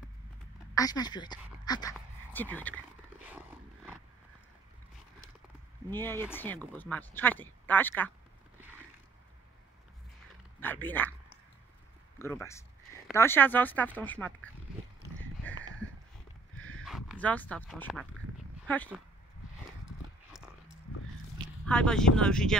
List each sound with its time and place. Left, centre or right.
0.7 s speech: centre
2.0 s a sound: centre
5.9 s speech: centre
10.6 s speech: centre
12.2 s speech: centre
15.5 s a sound: centre
16.8 s speech: centre
21.6 s speech: centre